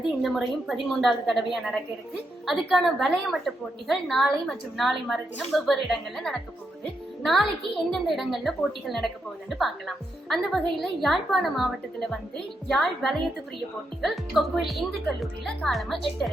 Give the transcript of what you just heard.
இந்த முறையும் 13வது தடவையா நடக்க இருக்கு. அதுக்கான வலயமட்ட போட்டிகள் நாளை மற்றும் நாளை மறுதினம் வெவ்வேறு இடங்கள்ல நடக்க போகுது. நாளைக்கு எந்தெந்த இடங்கள்ல போட்டிகள் நடக்க போகுதுன்னு பார்க்கலாம். அந்த வகையில யாழ்ப்பாண மாவட்டத்துல வந்து யாழ் வலயத்துக்குரிய போட்டிகள் கொக்குவில் இந்து கல்லூரியில காலமா 8:30.